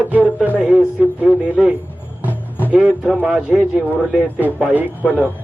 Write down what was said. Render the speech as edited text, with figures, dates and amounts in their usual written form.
कीर्तन हे सिद्धी नेले, येथ माझे जे उरले ते पायीकपण.